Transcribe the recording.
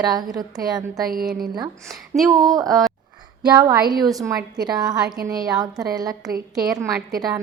ಆಗಿರುತ್ತೆ ಅಂತ ಏನಿಲ್ಲ. ನೀವು ಯಾವ ಆಯಿಲ್ ಯೂಸ್ ಮಾಡ್ತೀರಾ, ಹಾಗೆಯೇ ಯಾವ ಥರ ಎಲ್ಲ ಕೇರ್ ಮಾಡ್ತೀರಾ.